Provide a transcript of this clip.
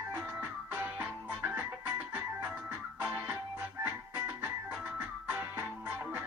(no speech)